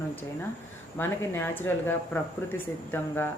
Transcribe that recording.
నుంచైనా మనకి న్యాచురల్గా ప్రకృతి సిద్ధంగా.